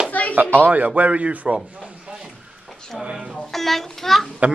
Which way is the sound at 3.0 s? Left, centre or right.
Right.